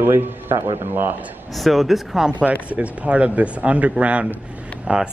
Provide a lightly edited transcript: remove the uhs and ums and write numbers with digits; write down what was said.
Really? That would have been locked. So this complex is part of this underground